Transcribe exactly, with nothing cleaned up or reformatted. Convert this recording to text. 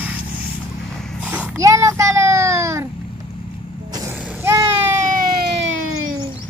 Yellow color. Yay!